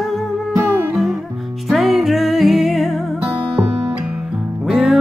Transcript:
I'm a lonely stranger here. Will.